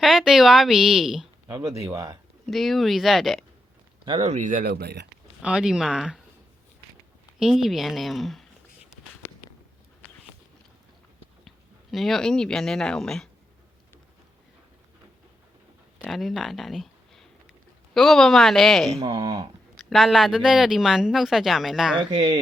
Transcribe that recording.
ဟဲသေသွားပြီ။ နောက်တော့သေသွား ဒီ reset တဲ့။ နောက်တော့ reset လုပ်ပလိုက်တာ။ အော်ဒီမှာအင်ကြီးပြန်နေနေရောအင်ကြီးပြန်နေလိုက်အောင်မယ်ဒါလေးလာဒါလေးကိုကိုဘာမှလဲ။ ဒီမှာ လာလာတသက်တော့ဒီမှာနှုတ်ဆက်ကြမယ်လား။ Okay.